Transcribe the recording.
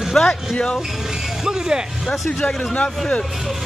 Back, yo. Look at that. That suit jacket is not fit.